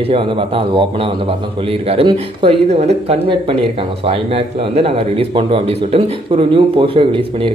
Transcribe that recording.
வந்து பார்த்தா அது ஓப்பனாக வந்து பார்த்தா சொல்லியிருக்காரு. ஸோ இது வந்து கன்வெர்ட் பண்ணியிருக்காங்க. ஸோ ஐமேக்ஸில் வந்து நாங்கள் ரிலீஸ் பண்ணுறோம் அப்படின்னு சொல்லிட்டு ஒரு new poster release பண்ணியிருக்காங்க.